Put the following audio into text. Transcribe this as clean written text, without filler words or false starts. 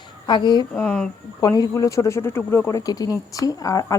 আগে পনিরগুলো ছোটো ছোটো টুকরো করে কেটে নিচ্ছি আর।